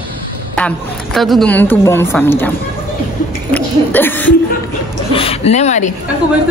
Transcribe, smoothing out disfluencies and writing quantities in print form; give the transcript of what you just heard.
Ah, tá tudo muito bom, família. Né, Mari?